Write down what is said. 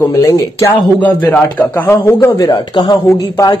को मिलेंगे। क्या होगा विराट का, कहां होगा विराट, कहां होगी पाक?